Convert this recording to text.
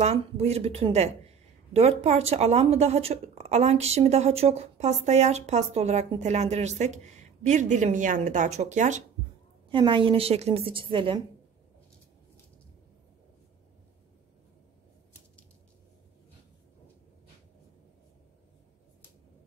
Bu bir bütünde 4 parça alan mı daha çok, alan kişi mi daha çok pasta yer? Pasta olarak nitelendirirsek bir dilim yiyen mi daha çok yer? Hemen yine şeklimizi çizelim.